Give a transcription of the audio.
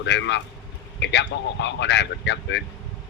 ใดมักไปจับของก็ได้ ไปจับเลย